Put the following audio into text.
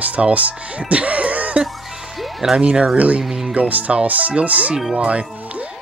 House. And I mean a really mean ghost house. You'll see why.